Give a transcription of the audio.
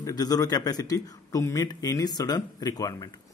Reserve capacity to meet any sudden requirement.